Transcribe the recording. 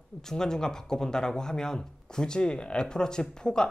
중간중간 바꿔본다라고 하면 굳이 애플워치 4가